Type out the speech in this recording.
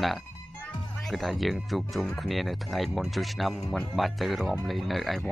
គឺថាយើងជួបជុំគ្នានៅថ្ងៃបុណ្យចូលឆ្នាំមិនបាច់ទៅរាំលេងនៅឯ។